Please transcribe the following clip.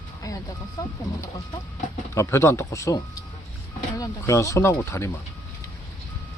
아니, 안 닦았어? 배만 닦았어? 아, 배도 안 닦았어. 배도 안 닦았어? 그냥 손하고 다리만.